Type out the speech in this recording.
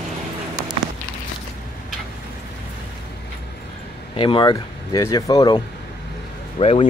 Hey Marg, there's your photo. Right when